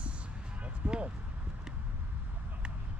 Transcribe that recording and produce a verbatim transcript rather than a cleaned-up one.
That's good.